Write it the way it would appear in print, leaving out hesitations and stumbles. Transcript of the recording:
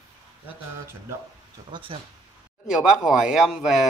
Test chuyển động cho các bác xem. Rất nhiều bác hỏi em về.